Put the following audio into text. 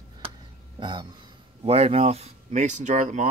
Wide mouth mason jar that Mom